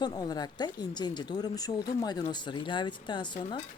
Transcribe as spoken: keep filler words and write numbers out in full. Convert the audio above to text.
Son olarak da ince ince doğramış olduğum maydanozları ilave ettikten sonra.